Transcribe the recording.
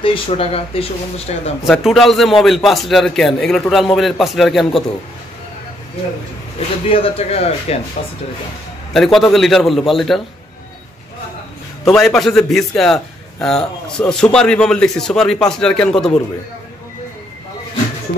2300 টাকা, 2350 টাকা দাম। আচ্ছা, টোটাল যে মোবিল 5 লিটারের ক্যান, এগুলো টোটাল মোবিলের 5 লিটার can কত? এটা 2000 টাকা ক্যান, 5 লিটারের ক্যান. তাহলে কত লিটার বললো, পার লিটার? তো ভাই এই পাশে যে ভিস super V Mobil দেখছি, super V 5 litre can কত পড়বে?